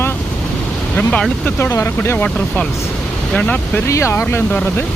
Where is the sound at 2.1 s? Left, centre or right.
Centre.